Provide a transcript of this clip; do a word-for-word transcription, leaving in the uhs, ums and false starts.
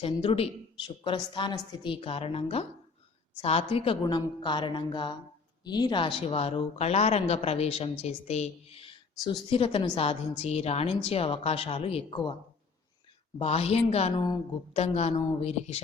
చంద్రుడి శుక్రస్థాన స్థితి కారణంగా, సాత్విక గుణం కారణంగా ఈ రాశివారు కళారంగ ప్రవేశం చేస్తే సుస్థిరతను సాధించి రాణించే అవకాశాలు ఎక్కువ. బాహ్యంగానూ గుప్తంగానూ వీరికి.